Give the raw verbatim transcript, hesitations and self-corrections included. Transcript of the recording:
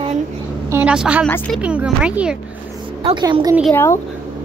And I also have my sleeping room right here. Okay, I'm gonna get out.